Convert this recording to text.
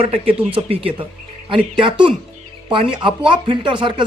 टक्के तुमचं पीक येतं आणि त्यातून पाणी आपोआप फिल्टरसारखं.